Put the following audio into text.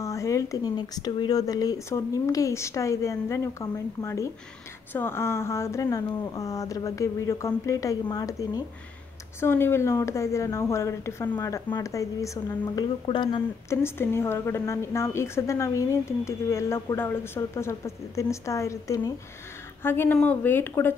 ಹೇಳ್ತೀನಿ ನೆಕ್ಸ್ಟ್ ವೀಡಿಯೋದಲ್ಲಿ. ಸೊ ನಿಮಗೆ ಇಷ್ಟ ಇದೆ ಅಂದರೆ ನೀವು ಕಮೆಂಟ್ ಮಾಡಿ. ಸೊ ಆದರೆ ನಾನು ಅದ್ರ ಬಗ್ಗೆ ವೀಡಿಯೋ ಕಂಪ್ಲೀಟಾಗಿ ಮಾಡ್ತೀನಿ. ಸೊ ನೀವಿಲ್ಲಿ ನೋಡ್ತಾ ಇದ್ದೀರಾ, ನಾವು ಹೊರಗಡೆ ಟಿಫನ್ ಮಾಡ್ತಾಯಿದ್ದೀವಿ. ಸೊ ನನ್ನ ಮಗಳಿಗೂ ಕೂಡ ನಾನು ತಿನ್ನಿಸ್ತೀನಿ ಹೊರಗಡೆ. ನಾವು ಈಗ ಸದ್ಯ ನಾವು ಏನೇನು ತಿಂತಿದ್ದೀವಿ ಎಲ್ಲ ಕೂಡ ಅವಳಿಗೆ ಸ್ವಲ್ಪ ಸ್ವಲ್ಪ ತಿನ್ನಿಸ್ತಾ ಇರ್ತೀನಿ. ಹಾಗೆ ನಮ್ಮ ವೇಟ್ ಕೂಡ.